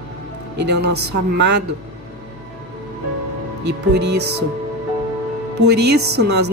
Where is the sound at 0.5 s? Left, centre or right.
Right.